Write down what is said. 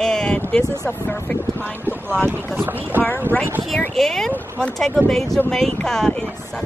And this is a perfect time to vlog because we are right here in Montego Bay, Jamaica. It is such